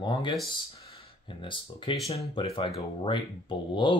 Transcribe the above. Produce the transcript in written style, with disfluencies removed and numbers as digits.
Longus in this location. But if I go right below